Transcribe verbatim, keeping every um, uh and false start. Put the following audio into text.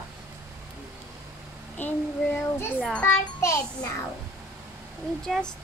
In Roblox. Just started now. We just